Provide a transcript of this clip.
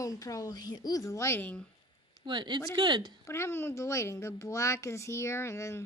Probably. Ooh, the lighting. What? It's good. What happened with the lighting? The black is here, and then.